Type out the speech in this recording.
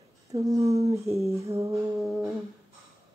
तुम ही हो।